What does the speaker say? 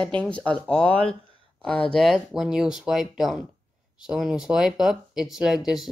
Settings are all there when you swipe down. So when you swipe up, it's like this.